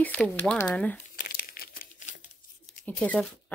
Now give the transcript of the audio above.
Least one, in case